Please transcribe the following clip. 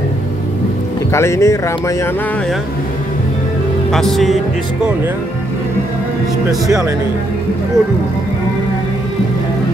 Kali ini Ramayana ya kasih diskon ya, spesial ini. Waduh.